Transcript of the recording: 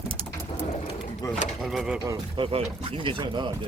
뭐야, 발, 발, 발, 발, 발, 발. 니는 괜찮아, 난 안 돼.